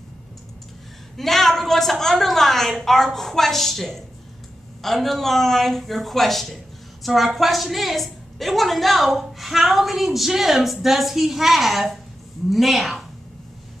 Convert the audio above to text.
Now we're going to underline our question. Underline your question. So our question is, they want to know, how many gems does he have now?